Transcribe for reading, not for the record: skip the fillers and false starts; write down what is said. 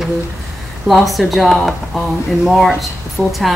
Who lost their job in March, a full-time.